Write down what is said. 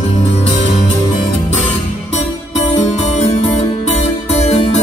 (no speech)